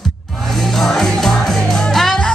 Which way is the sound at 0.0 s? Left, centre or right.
Centre.